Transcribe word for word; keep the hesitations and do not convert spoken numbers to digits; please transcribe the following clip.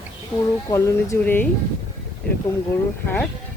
পুরো কলোনি জুড়েই এরকম গরুর হাট।